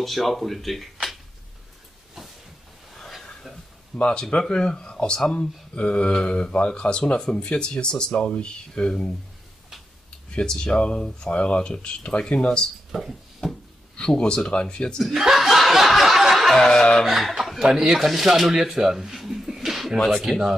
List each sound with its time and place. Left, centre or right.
0.0 s speech: centre
3.9 s speech: left
10.3 s speech: left
12.9 s a sound: centre
13.9 s speech: left
15.1 s chuckle: centre
16.5 s a sound: centre
17.0 s speech: centre
17.6 s speech: centre
17.9 s speech: centre
20.0 s speech: centre
20.2 s speech: centre